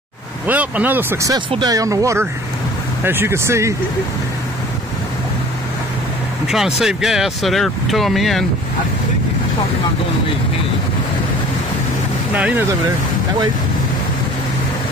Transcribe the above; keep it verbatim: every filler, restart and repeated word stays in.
Well, another successful day on the water, as you can see. I'm trying to save gas, so they're towing me in. I think he's talking about going the way he came. No, he knows over there. That way.